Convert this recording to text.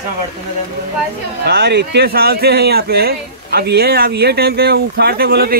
Sir इतने साल से है यहाँ पे, अब ये टाइम पे उखाड़ते बोले तो।